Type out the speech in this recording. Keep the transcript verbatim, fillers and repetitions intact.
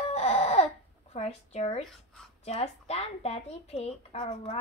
Cries George. Just then Daddy Pig arrived.